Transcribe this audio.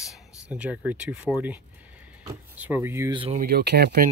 It's the Jackery 240. It's what we use when we go camping.